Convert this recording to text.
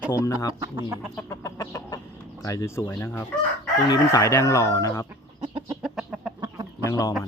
ชมนะครับ นี่ ไก่สวยๆนะครับพวกนี้เป็นสายแดงหล่อนะครับ แดงหล่อมัน